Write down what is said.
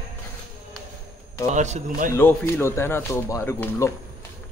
बाहर से घुमाए। लो फील होता है ना तो बाहर घूम लो।